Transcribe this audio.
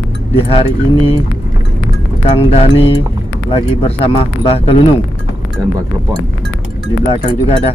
Di hari ini Kang Dani lagi bersama Mbah Kelunung dan Mbah Klepon. Di belakang juga ada